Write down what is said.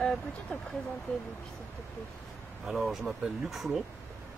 Peux-tu te présenter, Luc, s'il te plaît? Alors, je m'appelle Luc Foulon.